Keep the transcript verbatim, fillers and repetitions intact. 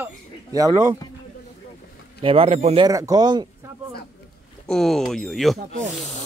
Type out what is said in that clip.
¿Ya habló? Le va a responder con... Uy, uy, uy.